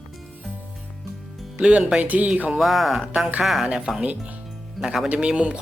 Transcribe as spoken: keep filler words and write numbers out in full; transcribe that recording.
เลื่อนไปที่คำว่าตั้งค่าเนี่ยฝั่งนี้ นะครับ มันจะมีมุม